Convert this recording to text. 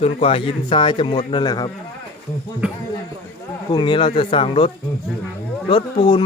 จนกว่าหินทรายจะหมดนั่นแหละครับ พรุ่งนี้เราจะสั่งรถปูน